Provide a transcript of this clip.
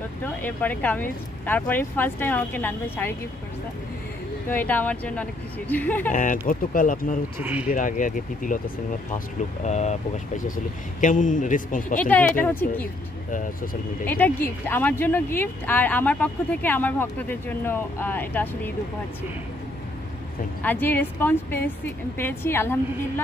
তো এরপরে কামিজ, তারপরে ফার্স্ট টাইম আমাকে নান ভাই শাড়ি গিফট করছে, তো এটা আমার জন্য অনেক খুশি। গতকাল আপনার হচ্ছে যে ঈদের আগে আগে প্রীতিলতা সিনেমার ফার্স্ট লুক প্রকাশ পাইছে, আসলে কেমন রেসপন্স পাচ্ছেন? এটা হচ্ছে gift, social media. এটা গিফট, আমার জন্য গিফট, আর আমার পক্ষ থেকে আমার ভক্তদের জন্য এটা আসলে ঈদ উপহার ছিল। আর যে রেসপন্স পেয়েছি আলহামদুলিল্লাহ।